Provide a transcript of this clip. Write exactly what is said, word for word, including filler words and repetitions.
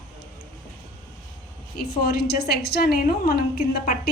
ఈ four inches extra నేను మనం కింద పట్టి.